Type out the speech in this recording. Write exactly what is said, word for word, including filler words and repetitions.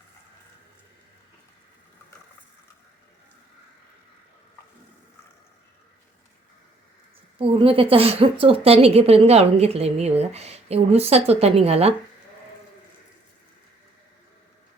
पूर्ण त्याचा चोथा निघेपर्यंत गाळून घेतलं आहे मी. बघा, एवढूसा चोथा निघाला.